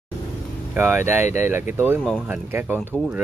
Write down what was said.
Rồi đây là cái túi mô hình các con thú.